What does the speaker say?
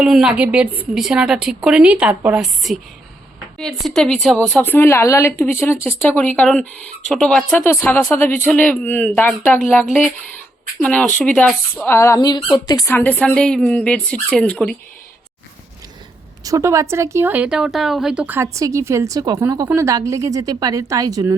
চলুন আগে বেড বিছানাটা ঠিক করে নিই, তারপর আসছি। বেডশিটটা বিছাবো। সবসময় লাল লাল একটু বিছানোর চেষ্টা করি, কারণ ছোট বাচ্চা তো সাদা সাদা বিছালে দাগ টাগ লাগলে মানে অসুবিধা। আর আমি প্রত্যেক সানডে সানডেই বেডশিট চেঞ্জ করি। ছোট বাচ্চারা কি হয়, এটা ওটা হয়তো খাচ্ছে কি ফেলছে, কখনো কখনো দাগ লেগে যেতে পারে, তাই জন্য।